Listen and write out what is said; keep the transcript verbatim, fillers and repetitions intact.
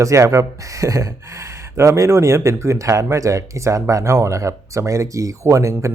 แซ่บครับ แต่ว่าเมนูนี้มันเป็นพื้นฐานมาจากอีสานบ้านเราล่ะครับ สมัยแต่กี้ครัวหนึ่งเพิ่น